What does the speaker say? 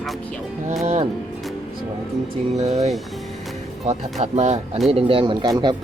พร้าวเขียว นั่นสวยจริงๆเลย พอถัดๆมา อันนี้แดงๆเหมือนกันครับ